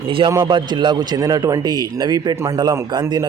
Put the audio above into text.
నిజామాబాద్ జిల్లాకు చెందినటువంటి నవీపేట్ మండలం గాంధీనగర్.